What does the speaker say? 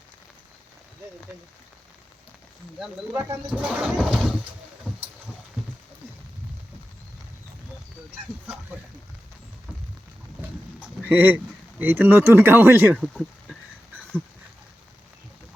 এই তো নতুন কাম হইল।